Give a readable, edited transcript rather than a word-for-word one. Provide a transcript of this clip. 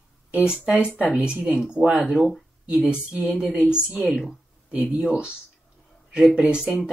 Está establecida en cuadro y desciende del cielo, de Dios. Representa